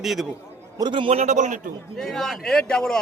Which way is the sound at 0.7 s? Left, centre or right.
Right.